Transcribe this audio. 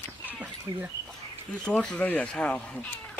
可以了。你多吃点野菜啊。